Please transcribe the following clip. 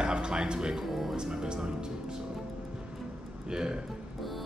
I have client work or it's my personal YouTube. So yeah.